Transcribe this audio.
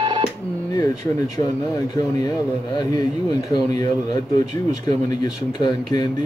Yeah, Trinitron 9, Coney Island. I hear you in Coney Island. I thought you was coming to get some cotton candy.